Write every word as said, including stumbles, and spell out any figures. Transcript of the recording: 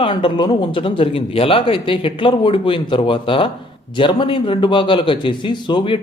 అండర్లోనూ ఉంచడం జరిగింది. ఎలాగైతే హిట్లర్ ఓడిపోయిన తర్వాత జర్మనీని రెండు భాగాలుగా చేసి సోవియట్.